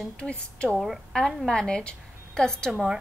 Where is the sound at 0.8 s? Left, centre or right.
Centre.